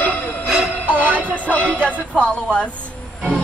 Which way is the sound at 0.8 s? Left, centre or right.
Right.